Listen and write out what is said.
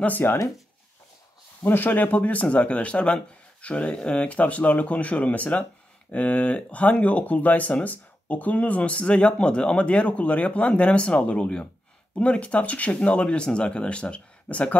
Nasıl yani? Bunu şöyle yapabilirsiniz arkadaşlar. Ben şöyle kitapçılarla konuşuyorum mesela. Hangi okuldaysanız okulunuzun size yapmadığı ama diğer okullara yapılan deneme sınavları oluyor. Bunları kitapçık şeklinde alabilirsiniz arkadaşlar. Mesela